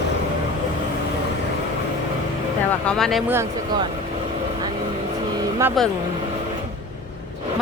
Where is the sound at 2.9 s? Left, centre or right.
Centre.